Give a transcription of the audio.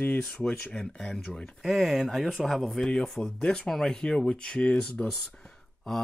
Switch, and Android. And I also have a video for this one right here, which is the